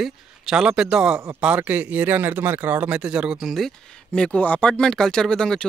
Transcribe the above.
చాలా పెద్ద park area అనేది మనకు రావడం అయితే జరుగుతుంది. మీకు అపార్ట్మెంట్ కల్చర్ విధంగా.